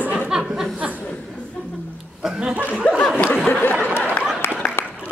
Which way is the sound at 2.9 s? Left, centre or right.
Left.